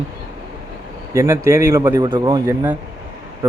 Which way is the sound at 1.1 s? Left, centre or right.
Centre.